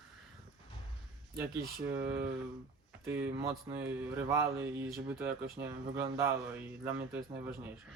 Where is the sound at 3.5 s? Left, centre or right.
Centre.